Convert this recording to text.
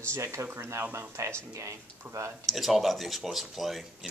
Does Jake Coker in the Alabama passing game provide? It's all about the explosive play.